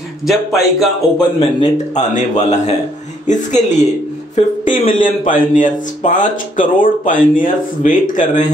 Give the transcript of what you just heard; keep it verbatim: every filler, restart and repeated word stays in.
जब पाई का open mainnet आने वाला है। इसके लिए पचास मिलियन पायोनियर्स, पांच करोड़ पायोनियर्स वेट कर रहे हैं।